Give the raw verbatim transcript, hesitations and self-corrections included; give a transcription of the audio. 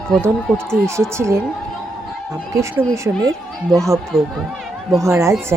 উদ্বোধন করতে এসেছিলেন রামকৃষ্ণ মিশনের মহাপ্রভু মহারাজ।